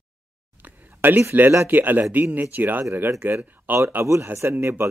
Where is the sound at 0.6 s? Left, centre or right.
Right.